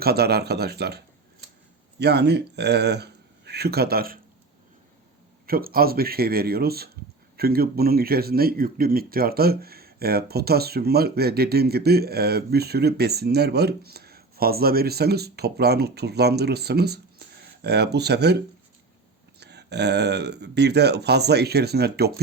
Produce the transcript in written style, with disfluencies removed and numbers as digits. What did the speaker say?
Kadar arkadaşlar. Yani şu kadar. Çok az bir şey veriyoruz. Çünkü bunun içerisinde yüklü miktarda potasyum var ve dediğim gibi bir sürü besinler var. Fazla verirseniz toprağını tuzlandırırsınız. Bu sefer bir de fazla içerisine doping.